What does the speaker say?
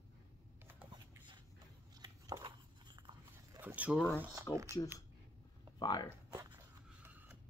Futura Sculptures. Fire.